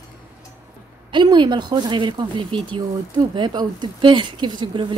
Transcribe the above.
المهم الخوت غيبان لكم في الفيديو الذباب أو الدبان كيف تقولوا.